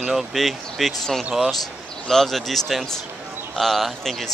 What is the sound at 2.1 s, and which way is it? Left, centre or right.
Speech, centre.